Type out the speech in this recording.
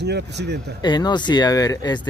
Señora presidenta. No, sí, a ver,